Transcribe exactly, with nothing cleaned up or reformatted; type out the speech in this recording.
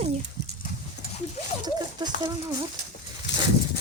Ні. Это как-то странновато.